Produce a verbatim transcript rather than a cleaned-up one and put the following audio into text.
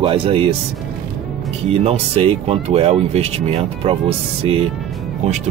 Iguais a esse, que não sei quanto é o investimento para você construir.